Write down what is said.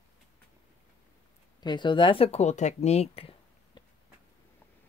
Okay, so that's a cool technique.